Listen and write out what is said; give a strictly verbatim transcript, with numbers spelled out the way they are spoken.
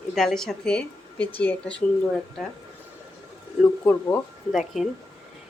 ডালের সাথে পেঁচিয়ে একটা সুন্দর একটা লুক করব। দেখেন।